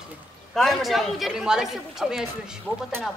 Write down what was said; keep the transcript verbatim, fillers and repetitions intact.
कहाँ है मिठाई? अभी मालक अभी वो पता ना।